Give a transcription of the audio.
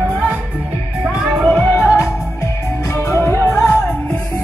Right here.